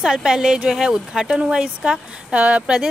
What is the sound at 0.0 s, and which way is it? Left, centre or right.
Speech, centre.